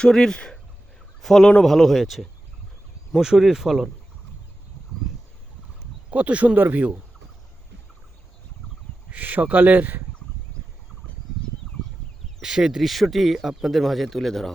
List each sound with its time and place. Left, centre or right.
0.0 s speech: centre
6.1 s speech: centre
9.0 s speech: centre
12.4 s speech: centre